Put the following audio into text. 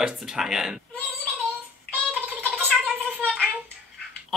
Euch zu teilen.